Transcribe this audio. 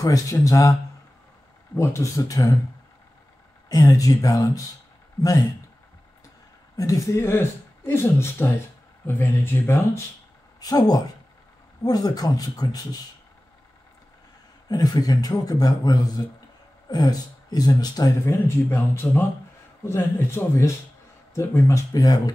Questions are, what does the term energy balance mean? And if the Earth is in a state of energy balance, so what? What are the consequences? And if we can talk about whether the Earth is in a state of energy balance or not, well then it's obvious that we must be able